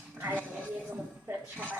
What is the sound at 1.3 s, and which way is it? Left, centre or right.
Speech, right.